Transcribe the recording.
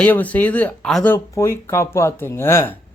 தயவு செய்து அதை போய் காப்பாற்றுங்க.